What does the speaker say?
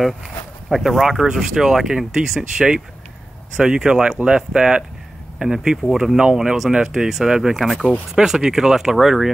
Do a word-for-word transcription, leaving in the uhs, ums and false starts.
Like the rockers are still like in decent shape, so you could have like left that, and then people would have known it was an F D. So that'd been kinda cool, especially if you could have left the rotary.